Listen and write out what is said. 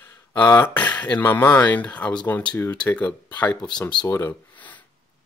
In my mind, I was going to take a pipe of some sort of.